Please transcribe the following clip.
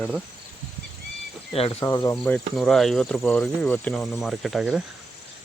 ಹಿಡಿದು 2950 ರೂಪಾಯಿವರೆಗೆ ಇವತ್ತಿನ ಒಂದು ಮಾರ್ಕೆಟ್ ಆಗಿದೆ.